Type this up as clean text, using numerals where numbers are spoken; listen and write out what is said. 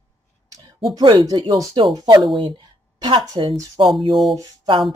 will prove that you're still following patterns from your foundation.